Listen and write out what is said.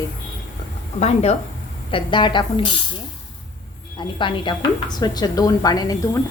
भांडं, त्यात डाळ टाकून घ्यायची आणि पाणी टाकून स्वच्छ दोन पाण्याने धुवून.